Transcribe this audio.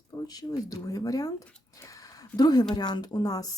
Получилось. Другий варіант. Другий варіант у нас.